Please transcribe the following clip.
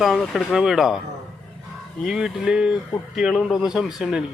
കിടക്കുന്ന വീടാ. ഈ വീട്ടിൽ കുട്ടികളുണ്ടോന്ന് സംശയമുണ്ട് എനിക്ക്.